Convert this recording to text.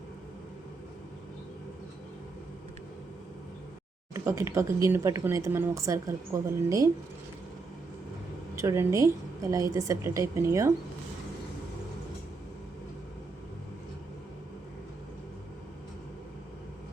అటుపక్క ఇటుపక్క గిన్నె పట్టుకుని అయితే మనం ఒకసారి కలుపుకోవాలండి. చూడండి ఎలా అయితే సెపరేట్ అయిపోయినాయో.